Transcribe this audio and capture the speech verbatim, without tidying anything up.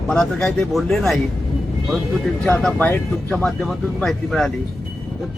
मला तर काही ते बोलले नाही, परंतु त्यांची आता बाईट तुमच्या माध्यमातून माहिती मिळाली तर.